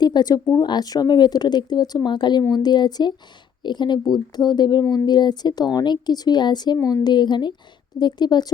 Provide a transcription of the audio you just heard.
দেখতেই পাচ্ছ পুরো আশ্রমের ভেতরটা দেখতে পাচ্ছ মা কালীর মন্দির আছে, এখানে বুদ্ধদেবের মন্দির আছে, তো অনেক কিছুই আছে মন্দির এখানে। তো দেখতেই পাচ্ছ।